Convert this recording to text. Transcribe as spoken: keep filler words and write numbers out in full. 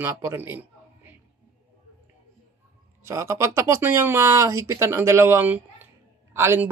Na four millimeter. So kapag tapos na niyang mahigpitan ang dalawang allen.